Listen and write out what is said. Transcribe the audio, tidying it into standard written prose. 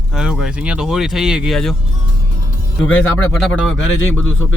Hello guys, અહીંયા તો હોળી થઈ ગયા જો. તો ગાઈસ, આપણે ફટાફટ હવે ઘરે જઈ બધું શોપિંગ.